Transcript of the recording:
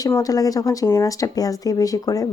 মজা লাগে যখন চিংড়ি মাছটা পেঁয়াজ দিয়ে বেশি করে।